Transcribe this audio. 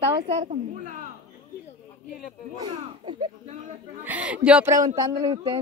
Estaba cerca. Yo preguntándole a usted.